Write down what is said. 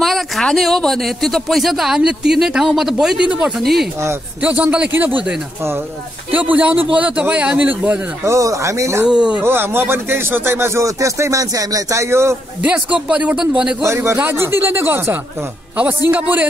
कमाएर खाने हो भने त्यो त पैसा त हामीले तिर्ने ठाउँमा त बढी दिनुपर्छ नि। त्यो जनताले किन बुझ्दैन? त्यो बुझाउनु पर्यो तपाईँ हामीले भनेर। हो, हामीले हो, म पनि त्यही सोचाइमा छु, त्यस्तै मान्छे हामीलाई चाहियो। देशको परिवर्तन भनेको राजनीतिले नै गर्छ। अब सिङ्गापुर।